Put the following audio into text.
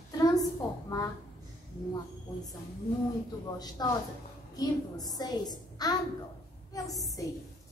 Transformar numa coisa muito gostosa que vocês adoram. Eu sei.